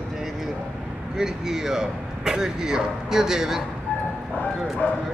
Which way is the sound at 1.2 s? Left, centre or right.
Centre.